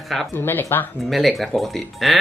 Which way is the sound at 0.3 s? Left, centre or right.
Left.